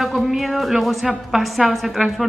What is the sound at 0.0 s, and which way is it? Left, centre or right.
A woman's voice, centre.